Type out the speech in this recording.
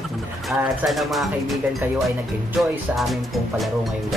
At sana mga kaibigan kayo ay nag-enjoy sa aming pong palaro ngayong